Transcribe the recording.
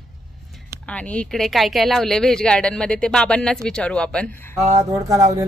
आणि इकडे काय काय लावले व्हेज गार्डन मध्ये ते बाबांनाच विचारू आपण. हा दोडका लावलेला.